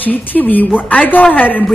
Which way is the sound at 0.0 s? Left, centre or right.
Left.